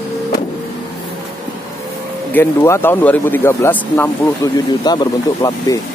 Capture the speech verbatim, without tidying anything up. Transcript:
Gen dua tahun dua ribu tiga belas, enam puluh tujuh juta berbentuk plat B.